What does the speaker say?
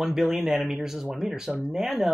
1 billion nanometers is 1 meter. So nano